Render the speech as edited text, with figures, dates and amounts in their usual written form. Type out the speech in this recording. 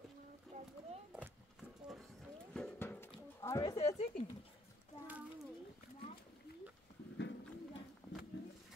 آره، سیاسی کنی.